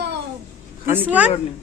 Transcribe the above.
This one?